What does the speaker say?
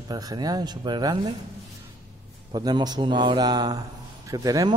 Súper genial y súper grande. Pondremos uno ahora que tenemos.